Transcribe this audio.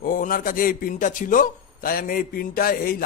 ওনার কাছে এই পিনটা ছিল, তাই আমি এই পিনটা এই।